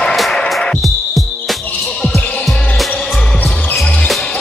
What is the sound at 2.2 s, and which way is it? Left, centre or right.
Music, left.